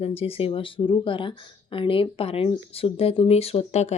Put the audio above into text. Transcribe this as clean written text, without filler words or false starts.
सेवा सुरू करा आणि पारायणसुद्धा तुम्ही स्वतः करा.